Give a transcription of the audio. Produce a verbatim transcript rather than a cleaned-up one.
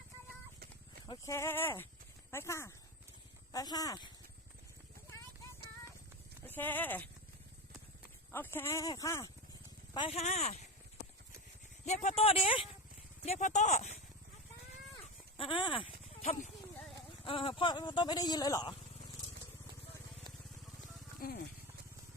โอเค ไปค่ะ ไปค่ะ โอเค โอเคค่ะ ไปค่ะ เรียกพ่อโต้ดิ เรียกพ่อโต้อ่าทำเออพ่อพ่อโต้ไม่ได้ยินเลยเหรอ อืม